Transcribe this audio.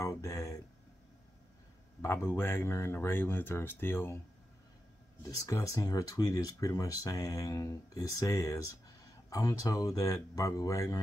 That Bobby Wagner and the Ravens are still discussing. Her tweet is pretty much saying, it says, I'm told that Bobby Wagner